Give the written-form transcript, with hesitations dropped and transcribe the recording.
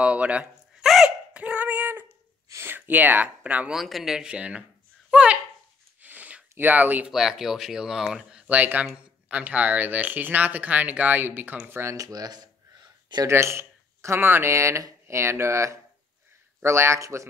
What a... Hey! Can you let me in? Yeah, but on one condition. What? You gotta leave Black Yoshi alone. Like, I'm tired of this. He's not the kind of guy you'd become friends with. So just come on in and relax with